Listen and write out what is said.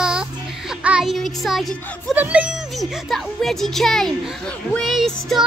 Are you excited for the movie that already came? We start.